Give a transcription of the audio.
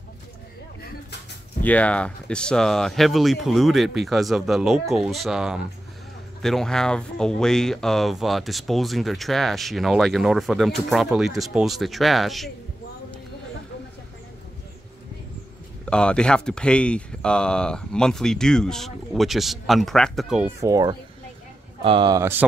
Yeah, it's heavily polluted because of the locals. They don't have a way of disposing their trash, you know, like in order for them to properly dispose the trash, they have to pay monthly dues, which is unpractical for some.